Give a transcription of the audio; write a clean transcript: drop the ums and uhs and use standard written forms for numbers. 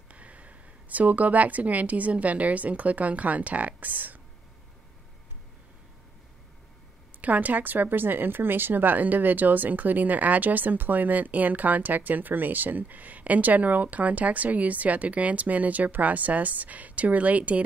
So we'll go back to Grantees and Vendors and click on Contacts. Contacts represent information about individuals, including their address, employment, and contact information. In general, contacts are used throughout the Grants Manager process to relate data.